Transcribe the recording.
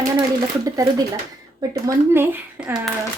ಅಂಗನವಾಡಿಯಿಂದ food ತರುವುದಿಲ್ಲ. But ಮೊನ್ನೆ.